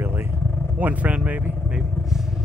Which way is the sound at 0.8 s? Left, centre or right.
Right.